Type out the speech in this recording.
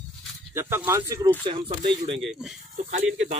जब तक मानसिक रूप से हम सब नहीं जुड़ेंगे तो खाली इनके।